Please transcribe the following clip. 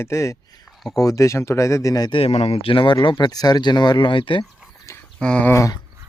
అయితే ఒక ఉద్దేశంతో అయితే దీన్ని అయితే మనం జనవరిలో, ప్రతిసారి జనవరిలో అయితే.